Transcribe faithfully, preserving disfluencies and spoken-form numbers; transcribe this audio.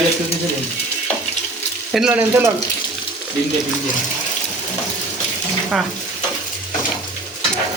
এনলন এনলন। ডিম দে, ডিম দে। হ্যাঁ।